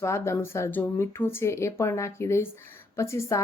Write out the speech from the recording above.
સ્વાદ અનુસાર જો મીઠું છે એ પણ નાખી દઈશ. પછી.